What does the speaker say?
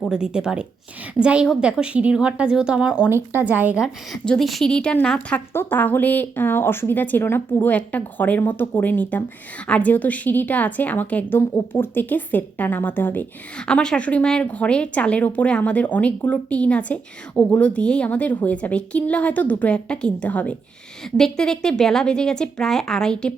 করে দিতে পারে। যাই হোক, দেখো সিঁড়ির ঘরটা যেহেতু আমার অনেকটা জায়গার, যদি সিঁড়িটা না থাকতো তাহলে অসুবিধা ছিল না, পুরো একটা ঘরের মতো করে নিতাম। আর যেহেতু সিঁড়িটা আছে, আমাকে একদম ওপর থেকে সেটটা নামাতে হবে। আমার শাশুড়ি মায়ের ঘরে চালের ওপরে আমাদের অনেকগুলো টিন আছে, ওগুলো দিয়েই আমাদের হয়ে যাবে। কিনলে হয়তো দুটো একটা কিনতে হবে। দেখতে দেখতে বেলা বেজে গেছে প্রায় 2:30।